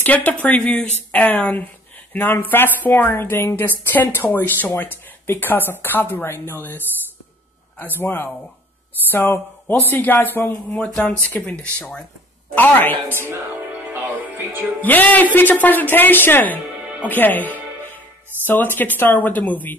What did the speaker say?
Skip the previews and I'm fast forwarding this Tintoy short because of copyright notice as well. So we'll see you guys when we're done skipping the short. Alright. Yay, feature presentation! Okay, so let's get started with the movie.